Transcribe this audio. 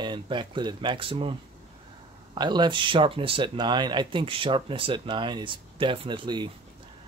And backlit at maximum. I left sharpness at 9. I think sharpness at 9 is definitely